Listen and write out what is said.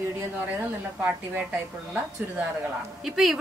Video എന്ന് പറയുന്നത് നല്ല പാർട്ടി വെയർ ടൈപ്പുള്ള ചുരിദാറുകളാണ്. ഇപ്പൊ.